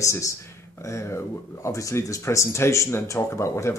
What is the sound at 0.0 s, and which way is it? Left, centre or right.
Speech, left.